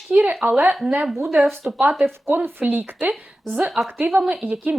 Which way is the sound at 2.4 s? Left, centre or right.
Right.